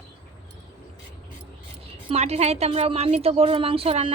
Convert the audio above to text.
মাটির হাঁড়িতে আমি তো গরুর মাংস রান্না।